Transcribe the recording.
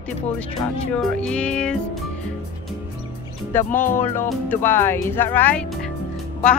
Beautiful structure is the Mall of Dubai. Is that right?